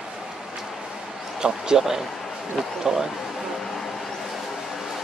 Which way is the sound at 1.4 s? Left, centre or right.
Right.